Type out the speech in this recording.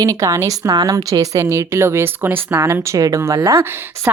కానీ స్నానం చేసే నీటిలో వేసుకొని స్నానం చేయడం వల్ల.